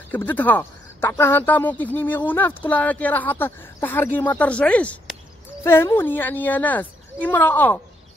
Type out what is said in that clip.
كبدتها، تعطيها انت motif numéro 9 تقول لها راكي راح تحرقي ما ترجعيش. فهموني يعني يا ناس، امرأة.